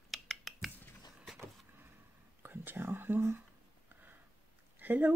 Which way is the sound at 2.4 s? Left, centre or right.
Right.